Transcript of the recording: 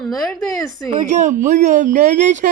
Neredesin? Hocam hocam, neredesin?